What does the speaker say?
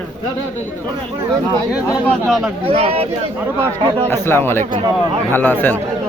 আসসালামু আলাইকুম, ভালো আছেন?